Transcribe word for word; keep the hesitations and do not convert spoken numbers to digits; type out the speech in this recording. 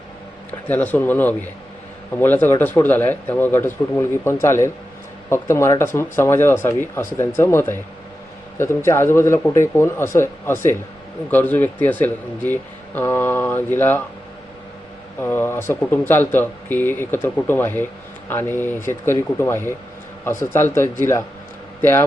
त्यांना सून म्हणून हवी आहे. मुलाचा घटस्फोट झाला आहे, त्यामुळे घटस्फोट मुलगी पण चालेल, फक्त मराठा सम समाजात असावी असं त्यांचं मत आहे. तर तुमच्या आजूबाजूला कुठे कोण असं असेल, गरजू व्यक्ती असेल, जी जिला असं कुटुंब चालतं की एकत्र कुटुंब आहे आणि शेतकरी कुटुंब आहे असं चालतं जिला, त्या.